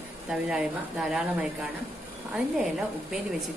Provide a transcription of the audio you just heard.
തവിഴായ്മ ധാരാളമായി കാണാം. അതിന്റെ ഇല ഉപ്പേരി വെച്ച്.